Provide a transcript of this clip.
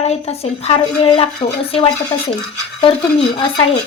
येत असेल, फार वेळ लागतो असे वाटत असेल तर तुम्ही असा एक.